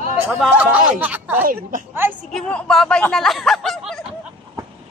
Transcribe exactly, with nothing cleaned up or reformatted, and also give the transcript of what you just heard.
Bye-bye! Bye! Bye! Ay, sige mo, babay na lang.